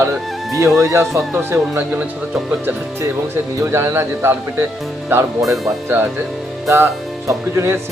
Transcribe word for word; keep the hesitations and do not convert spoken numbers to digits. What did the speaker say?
বিয়ে হয়ে যাওয়ার সত্ত্বেও সে অন্য একজনের সাথে চক্কর চালাচ্ছে এবং সে নিজেও জানে না যে তার পেটে তার বরের বাচ্চা আছে। তা সব কিছু নিয়ে।